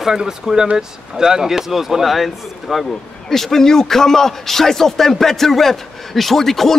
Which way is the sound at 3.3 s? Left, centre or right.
Centre.